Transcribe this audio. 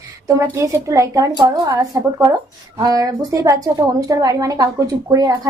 তোমরা প্লিজ একটু like comment করো আর সাপোর্ট করো। আর বুঝতেই পারছো একটা অনুষ্ঠান বাড়ি মানে কাউকে চুপ করে রাখা।